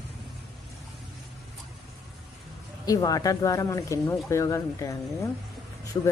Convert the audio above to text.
ఈ వాటర్ ద్వారా మనకి ఎన్నో ఉపయోగాలు ఉంటాయండి. షుగర్.